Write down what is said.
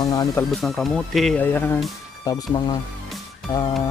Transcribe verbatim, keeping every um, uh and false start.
Mga ano, talbos ng kamote, ayan. Tapos mga ah,